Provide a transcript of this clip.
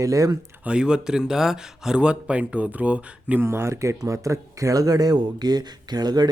ಮೇಲೆ 50ರಿಂದ 60 ಪಾಯಿಂಟ್ ಹೋದರೂ ನಿಮ್ಮ ಮಾರ್ಕೆಟ್ ಮಾತ್ರ ಕೆಳಗಡೆ ಹೋಗಿ ಕೆಳಗಡೆ.